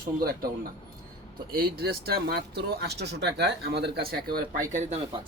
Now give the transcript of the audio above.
সুন্দর একটা ওড়না। তো এই ড্রেসটা মাত্র 800 টাকায় আমাদের কাছে একেবারে পাইকারি দামে পাচ্ছে।